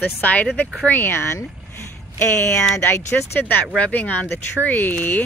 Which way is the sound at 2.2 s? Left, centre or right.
Left.